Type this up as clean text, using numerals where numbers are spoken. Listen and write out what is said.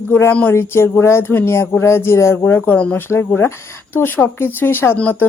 গুঁড়া, মরিচের গুঁড়া, ধনিয়া গুঁড়া, জিরার গুঁড়া, গরম মশলার গুঁড়া, তো সব কিছুই স্বাদ মতো।